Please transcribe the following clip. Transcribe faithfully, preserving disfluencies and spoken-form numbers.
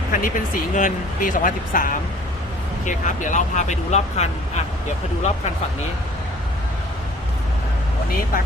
คันนี้เป็นสีเงินปี สองพันสิบสาม โอเคครับ เดี๋ยวเราพาไปดูรอบคัน อ่ะ เดี๋ยวไปดูรอบคันฝั่งนี้ วันนี้ตา